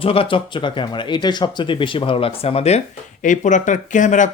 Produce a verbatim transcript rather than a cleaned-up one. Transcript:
ঝোকা চকচকা ক্যামেরা, এটাই সবচেয়ে বেশি ভালো লাগছে আমাদের এই প্রোডাক্টটার ক্যামেরা।